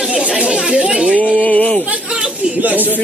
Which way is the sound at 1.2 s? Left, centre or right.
Left.